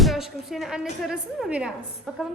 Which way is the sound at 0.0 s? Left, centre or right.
Centre.